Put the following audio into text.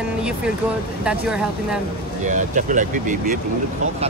You feel good that you're helping them. Dạ, chắc là quý vị biết những lúc khó khăn.